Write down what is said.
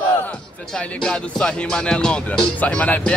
Cê tá ligado, sua rima não é Londra, sua rima não é.